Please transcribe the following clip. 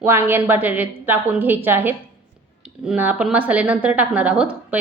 वांगे आणि बटाटे टाकून घ्यायचे आहेत. आपण मसाले नंतर टाकणार आहोत.